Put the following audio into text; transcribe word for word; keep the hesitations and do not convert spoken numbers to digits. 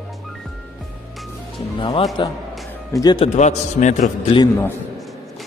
Темновато. Где-то двадцать метров в длину.